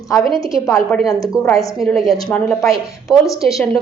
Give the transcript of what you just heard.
అవినీతికి పాల్పడినందుకు రైస్ మిల్లుల యజమానులపై పోలీస్ స్టేషన్లో.